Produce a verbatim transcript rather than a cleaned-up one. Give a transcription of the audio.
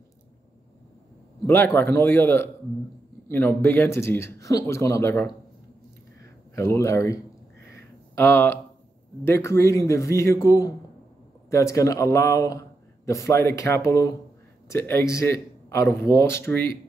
BlackRock and all the other, you know, big entities. What's going on, BlackRock? Hello, Larry. Uh, they're creating the vehicle that's gonna allow the flight of capital to exit out of Wall Street.